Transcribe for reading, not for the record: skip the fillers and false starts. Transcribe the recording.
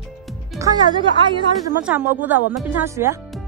看一下这个阿姨她是怎么采蘑菇的，我们跟她学。